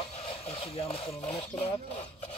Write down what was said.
Consigliamo con una mescolata.